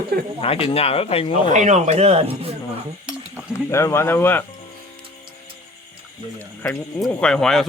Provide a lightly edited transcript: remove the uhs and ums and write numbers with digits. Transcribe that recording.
หากินยากแล้วไข่งู เอาไข่น่องไปเถอะ แล้วมาแล้วว่า ไข่งูไก่หอย.